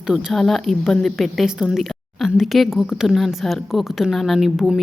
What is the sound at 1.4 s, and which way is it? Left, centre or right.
Speech, centre.